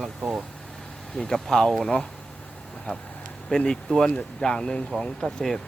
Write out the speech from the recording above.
ลังโต มีกะเพราเนาะ นะครับ เป็นอีกตัวอย่างหนึ่งของเกษตร